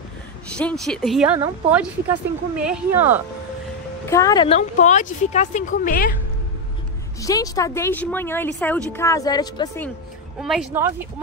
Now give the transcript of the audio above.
Gente, Rian não pode ficar sem comer, Rian. Cara, não pode ficar sem comer. Gente, tá desde manhã, ele saiu de casa, era tipo assim, umas 9,